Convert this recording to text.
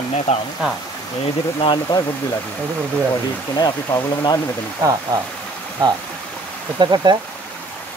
නෑ තාම. මේ විදිහට නාන්න තමයි පුරුදු වෙලා තියෙන්නේ. ඒක පුරුදු වෙලා පොඩි එක්කෙනයි අපි පවුලම නාන්නේ මෙතන. එතකොට.